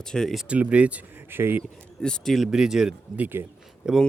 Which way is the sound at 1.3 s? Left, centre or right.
Right.